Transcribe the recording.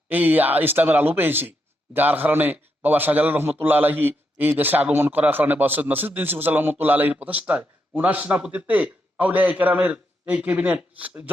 এই ইসলামের আলো পেয়েছে, যার কারণে বাবা শাহজালাল রহমতুল্লাহ আলাইহি এই দেশে আগমন করার কারণে বাবা সৈয়দ নাসিরুদ্দিন সিফাত রহমতুল্লাহ আলাইহির প্রচেষ্টায় উনার সেনাপতিত্বে আউলিয়া কেরামের এই ক্যাবিনেট।